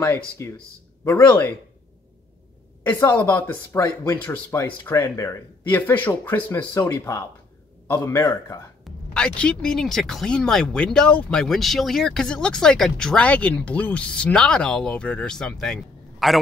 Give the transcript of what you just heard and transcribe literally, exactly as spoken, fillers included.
My excuse. But really, it's all about the Sprite Winter Spiced Cranberry, the official Christmas sody pop of America. I keep meaning to clean my window, my windshield here, because it looks like a dragon blew snot all over it or something. I don't